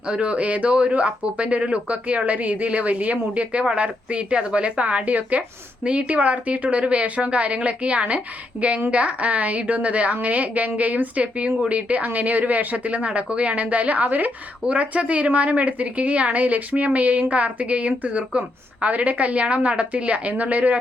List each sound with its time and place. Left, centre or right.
0.1 s a woman's voice: right
11.1 s a woman's voice: right
12.0 s speech: right
12.7 s a woman's voice: right
13.2 s a woman's voice: right
14.7 s a woman's voice: right
18.9 s a woman's voice: right